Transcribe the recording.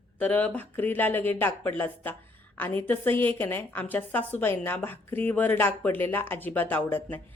तर भाकरीला लगेच डाग पडला असता. आणि तसंही आहे की नाही, आमच्या सासूबाईंना भाकरीवर डाग पडलेला अजिबात आवडत नाही.